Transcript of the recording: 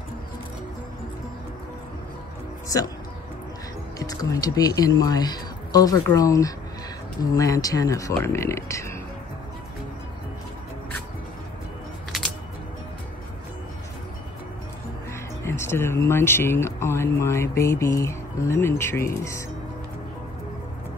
So it's going to be in my overgrown lantana for a minute. Instead of munching on my baby lemon trees.